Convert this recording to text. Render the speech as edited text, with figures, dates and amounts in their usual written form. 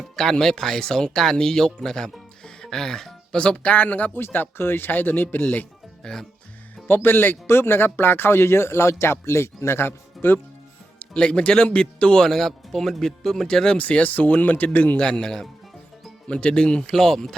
ก้านไม้ไผ่สองก้านนี้ยกนะครับ ประสบการณ์นะครับอุชตับเคยใช้ตัวนี้เป็นเหล็กนะครับ พอเป็นเหล็กปุ๊บนะครับ ปลาเข้าเยอะๆเราจับเหล็กนะครับปุ๊บ เหล็กมันจะเริ่มบิดตัวนะครับพอมันบิดปุ๊บมันจะเริ่มเสียศูนย์มันจะดึงกันนะครับ มันจะดึงรอบ